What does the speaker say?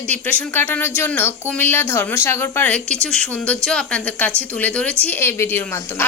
Depression কাটানোর জন্য কুমিল্লা ধর্মসাগর পাড়ের কিছু সৌন্দর্য আপনাদের কাছে তুলে ধরেছি এই ভিডিওর মাধ্যমে।